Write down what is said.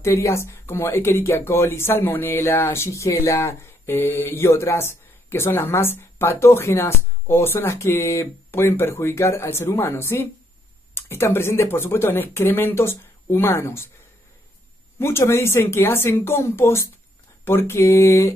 Bacterias como Escherichia coli, Salmonella, Shigella y otras que son las más patógenas o son las que pueden perjudicar al ser humano, ¿sí? Están presentes, por supuesto, en excrementos humanos. Muchos me dicen que hacen compost porque